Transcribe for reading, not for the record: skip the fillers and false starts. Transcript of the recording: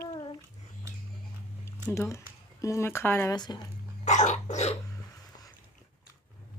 दो मुंह में खा रहा है वैसे।